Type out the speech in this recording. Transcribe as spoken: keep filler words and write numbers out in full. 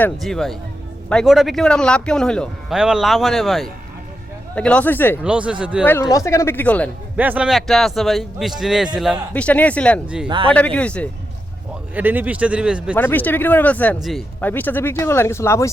জি ভাই। ভাই, গরুটা বিক্রি করে আমার লাভ কেমন হলো? ভাই, আমার লাভ হয় না ভাই। নাকি লস হয়েছে? লস হয়েছে দুই। ভাই, লসে কেন বিক্রি করলেন? বেচলাম একটা আছে ভাই, বিশটা নিয়েছিলাম। বিশটা নিয়েছিলেন? জি। কয়টা বিক্রি হয়েছে? এটা নিয়ে বিশটা দিয়ে বেচ- মানে বিশটা বিক্রি করে ফেলছেন? জি। ভাই, বিশটা যে বিক্রি করলেন, কিছু লাভ হয়েছে?